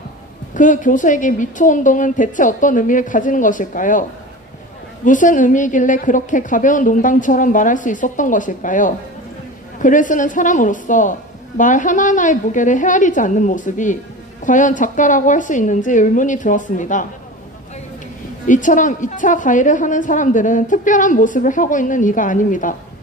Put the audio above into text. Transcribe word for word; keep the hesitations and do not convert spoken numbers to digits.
그 교수에게 미투 운동은 대체 어떤 의미를 가지는 것일까요? 무슨 의미이길래 그렇게 가벼운 농담처럼 말할 수 있었던 것일까요? 글을 쓰는 사람으로서 말 하나하나의 무게를 헤아리지 않는 모습이 과연 작가라고 할 수 있는지 의문이 들었습니다. 이처럼 이 차 가해를 하는 사람들은 특별한 모습을 하고 있는 이가 아닙니다.